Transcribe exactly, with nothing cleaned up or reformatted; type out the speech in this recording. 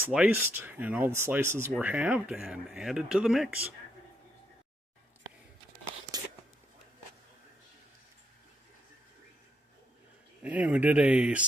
Sliced, and all the slices were halved and added to the mix. And we did a